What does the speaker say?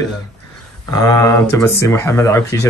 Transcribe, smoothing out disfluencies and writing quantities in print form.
أنتم السي محمد عاود كي.